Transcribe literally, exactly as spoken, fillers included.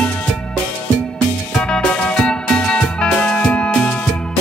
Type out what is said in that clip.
(no speech)